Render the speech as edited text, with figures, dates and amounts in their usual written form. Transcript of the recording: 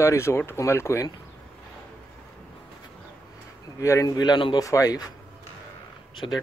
Resort, Umm Al Quwain. We are in villa number 5. So that